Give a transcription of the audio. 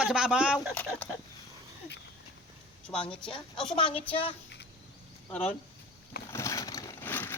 Sa babaw. Sumangit siya. Oh, sumangit siya. Aron?